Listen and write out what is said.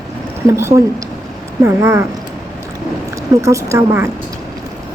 น้ำข้น หม่าล่า มัน99 บาท